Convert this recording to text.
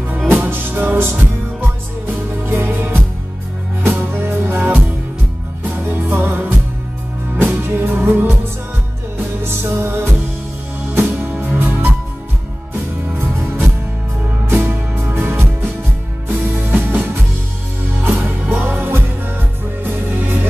Watch those new boys in the game, how they're laughing and having fun, making rules under the sun. I won't win a pretty.